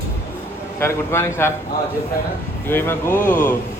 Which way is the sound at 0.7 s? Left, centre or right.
Centre.